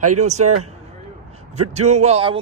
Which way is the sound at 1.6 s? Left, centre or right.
Centre.